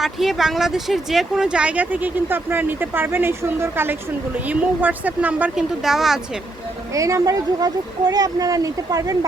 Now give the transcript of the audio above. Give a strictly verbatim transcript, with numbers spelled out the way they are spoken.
পাঠিয়ে বাংলাদেশের যে কোনো জায়গা থেকে কিন্তু আপনারা নিতে পারবেন এই সুন্দর কালেকশনগুলো। Imo WhatsApp number কিন্তু দেওয়া আছে, এই নাম্বারে যোগাযোগ করে আপনারা নিতে পারবেন।